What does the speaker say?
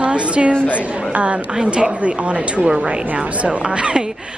Costumes. I'm technically on a tour right now, so I